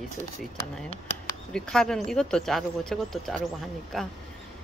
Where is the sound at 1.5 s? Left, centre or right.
Centre.